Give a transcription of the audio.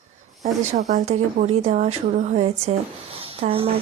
আজ সকাল থেকে বড়ি দেওয়া শুরু হয়েছে। তার মাঝে।